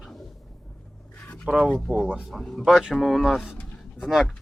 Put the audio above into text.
В праву полосу. Бачимо, у нас знак.